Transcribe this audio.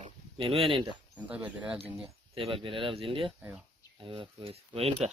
من وين انت؟ من طيب البلالاب زندية. طيب البلالاب زندية؟ أيوه. أيوه كويس. وانت؟